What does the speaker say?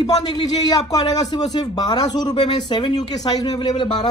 देख लीजिए, ये आपको आ जाएगा सिर्फ और सिर्फ 1200 रुपए में, 7U के साइज में अवेलेबल है, बारह।